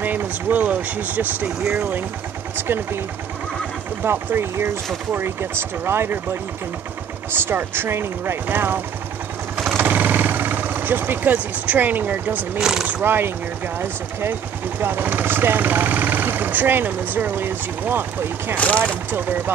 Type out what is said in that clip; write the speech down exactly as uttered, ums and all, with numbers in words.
Name is Willow. She's just a yearling. It's gonna be about three years before he gets to ride her, but he can start training right now. Just because he's training her doesn't mean he's riding her, guys, okay? You've got to understand that. You can train them as early as you want, but you can't ride them till they're about